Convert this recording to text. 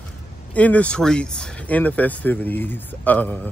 In the streets, in the festivities.